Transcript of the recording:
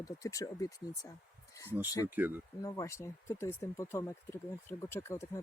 Dotyczy obietnica. To znaczy do kiedy? No właśnie, kto to jest ten potomek, na którego czekał tak